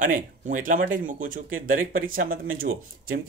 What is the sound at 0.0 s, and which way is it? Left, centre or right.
Speech, right.